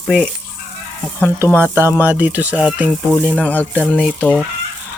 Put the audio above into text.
Mukhang tumatama dito sa ating pulley ng alternator.